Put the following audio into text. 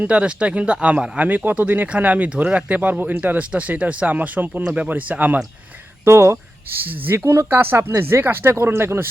ইন্টারেস্টটা কিন্তু আমার। আমি কতদিন এখানে আমি ধরে রাখতে পারবো ইন্টারেস্টটা, সেটা হচ্ছে আমার সম্পূর্ণ ব্যাপার হচ্ছে আমার। তো যে কোনো কাজ আপনি যে কাজটা করেন না কেন।